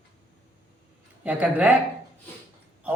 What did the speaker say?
ಯಾಕಂದರೆ.